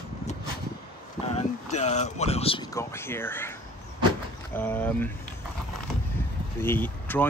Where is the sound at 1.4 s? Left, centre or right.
Left; by 3.5 s centre.